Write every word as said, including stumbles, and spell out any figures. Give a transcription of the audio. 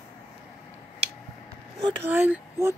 What I what.